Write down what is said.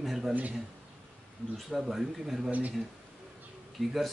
मेहरबानी है, दूसरा भाइयों की मेहरबानी है कि घर।